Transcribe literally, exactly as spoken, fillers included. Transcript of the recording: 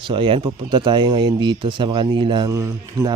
So ayan, pupunta tayo ngayon dito sa kanilang.